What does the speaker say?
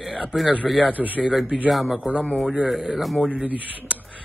Appena svegliato si era in pigiama con la moglie e la moglie gli dice: